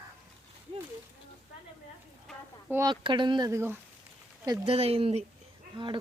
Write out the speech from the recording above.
ఓ అక్కడ ఉంది, అదిగో పెద్దదయింది ఆడ.